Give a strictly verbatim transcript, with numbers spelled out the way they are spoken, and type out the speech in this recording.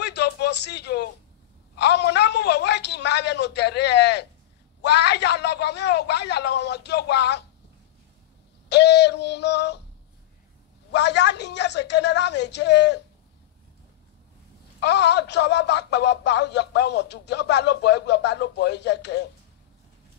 Wido bosi yo. Ọmọ na mu wo wo ki ma we no tere e. Wa ya logo me o, wa ya logo won gi o wa. Erun no. Wa ya ni nye se kene ra meje. Ọjọ́ bá bá pẹ̀ wọ́n bá yọpẹ̀ wọn dùgbẹ́ ọba ló bọ̀ ewì ọba ló bọ̀ eyẹkẹ.